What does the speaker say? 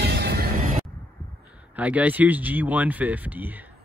Hi guys, here's G150.